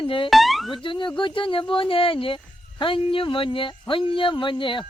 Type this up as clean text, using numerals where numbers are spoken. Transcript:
ગુચુન ગુચુન બોને ને હન્ય મને હન્ય મને.